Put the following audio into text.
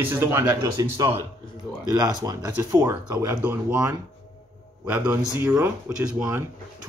This is the one that just installed. This is the one. The last one. That's a 4. Because we have done 1. We have done 0, which is 1, 2.